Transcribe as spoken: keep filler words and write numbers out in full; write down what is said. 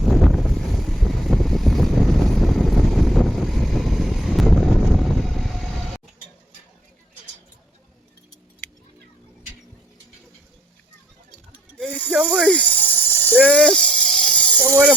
ഞാൻ പോയി. Yes. ഞാൻ.